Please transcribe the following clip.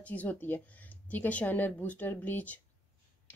चीज़ होती है, ठीक है, shiner, booster, bleach.